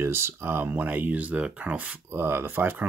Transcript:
When I use the kernel, the 5 kernel.